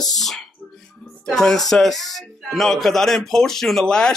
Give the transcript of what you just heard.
Princess. No, because I didn't post you in the last.